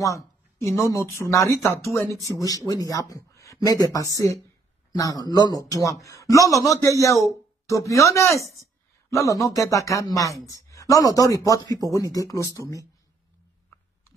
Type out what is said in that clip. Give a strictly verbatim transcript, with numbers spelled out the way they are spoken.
One, e no know two. Na Rita do anything when, when it happen. Make the pass say na Lolo do am. Lolo not dey here oh. To be honest, Lolo not get that kind mind. Lolo don't report people when they close to me.